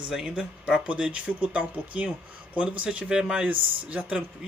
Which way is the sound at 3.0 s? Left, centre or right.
Centre.